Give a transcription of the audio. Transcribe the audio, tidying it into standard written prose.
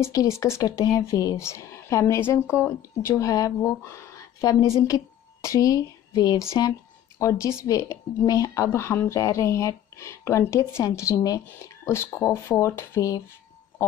इसकी डिस्कस करते हैं वेव्स। फेमिनिज्म को जो है वो फेमिनिज्म की 3 वेव्स हैं और जिस वे में अब हम रह रहे हैं 20th century में, उसको फोर्थ वेव।